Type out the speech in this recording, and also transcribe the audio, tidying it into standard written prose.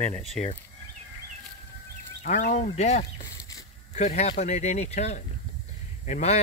Minutes here. Our own death could happen at any time. And my